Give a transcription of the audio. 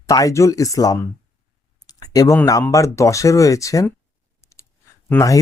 তাইজুল ইসলাম এবং নাম্বার 10-এ রয়েছেন নাহিদ।